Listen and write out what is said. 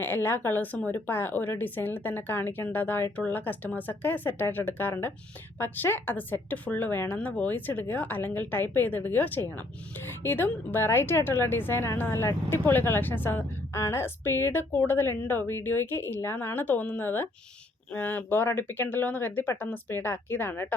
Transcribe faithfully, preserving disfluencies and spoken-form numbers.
എല്ലാ കളേഴ്സും ഒരു ഒരു ഡിസൈനിൽ തന്നെ കാണിക്കേണ്ടതായിട്ടുള്ള കസ്റ്റമേഴ്സൊക്കെ സെറ്റായിട്ട് എടുക്കാറുണ്ട്. പക്ഷേ അത് സെറ്റ് ഫുള്ള് വേണമെന്ന് വോയിസ് ഇടുകയോ അല്ലെങ്കിൽ ടൈപ്പ് ചെയ്തിടുകയോ ചെയ്യണം. ഇതും വെറൈറ്റി ആയിട്ടുള്ള ഡിസൈനാണ്. നല്ല അടിപൊളി കളക്ഷൻസ് ആണ്. സ്പീഡ് കൂടുതലുണ്ടോ വീഡിയോയ്ക്ക്? ഇല്ലയെന്നാണ് തോന്നുന്നത്. ബോറടിപ്പിക്കണ്ടല്ലോ എന്ന് കരുതി പെട്ടെന്ന് സ്പീഡാക്കിയതാണ് കേട്ടോ.